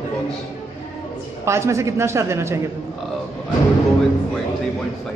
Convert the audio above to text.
Box. 5 में से कितना स्टार देना चाहेंगे? I would go with 3.5.